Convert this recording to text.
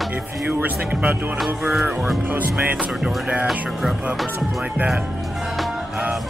If you were thinking about doing Uber or Postmates or DoorDash or Grubhub or something like that,